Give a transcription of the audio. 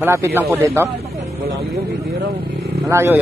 Malapit lang po dito? Malayo yung Bibiraw. Malayo.